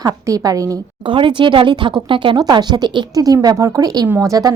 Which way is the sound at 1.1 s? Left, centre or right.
Right.